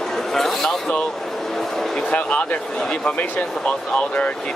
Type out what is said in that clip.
And also, you have other information about the order.